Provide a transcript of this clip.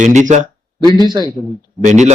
भेंडीचा? भेंडीचाही कमी होतो. भेंडीला.